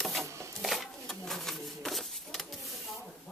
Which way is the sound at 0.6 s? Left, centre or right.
Centre.